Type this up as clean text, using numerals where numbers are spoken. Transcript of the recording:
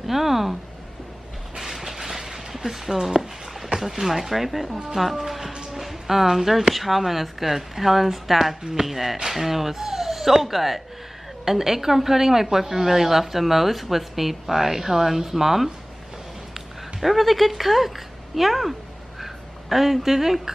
Yeah. It's still, do I have to microwave it? It's not. Their chow mein is good. Helen's dad made it and it was so good. And the acorn pudding my boyfriend really loved the most was made by Helen's mom. They're a really good cook. Yeah. I didn't.